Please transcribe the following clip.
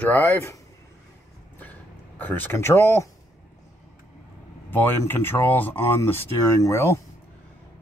Drive, cruise control, volume controls on the steering wheel.